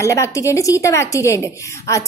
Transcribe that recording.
നല്ല ബാക്ടീരിയ ഉണ്ട്, ചീത്ത ബാക്ടീരിയ ഉണ്ട്. ആ.